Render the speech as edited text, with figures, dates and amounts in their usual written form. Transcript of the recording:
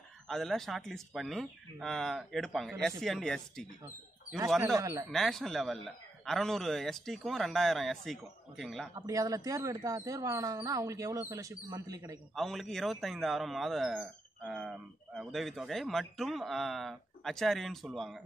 அதில் short list பண்ணி எடுப்பாங்க எஸ்சி அண்ட் எஸ்டிக்கு. இவர் வந்த நேஷ்னல் லெவலில் 600 எஸ்டிக்கும் 2000 எஸ்சிக்கும். ஓகேங்களா? அப்படி அதில் தேர்வானாங்கன்னா அவங்களுக்கு எவ்வளோ ஃபெலோஷிப் மந்த்லி கிடைக்கும்? அவங்களுக்கு 25,000 மாத உதவித்தொகை மற்றும் அச்சாரியன்னு சொல்லுவாங்க.